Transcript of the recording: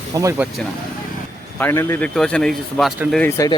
সময় পাচ্ছি না। ফাইনালি দেখতে পাচ্ছেন এই বাস স্ট্যান্ডের এই সাইডে।